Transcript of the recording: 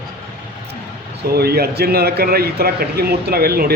So ಈ ಅಜ್ಜನ ಯಾಕಂದ್ರೆ ಈ ಥರ ಕಟ್ಗೆ ಮೂರ್ತಿ ನಾವೆಲ್ಲಿ ನೋಡಿ.